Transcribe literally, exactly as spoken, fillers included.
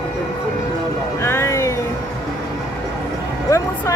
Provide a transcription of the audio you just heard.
Ae. Wei mu nso.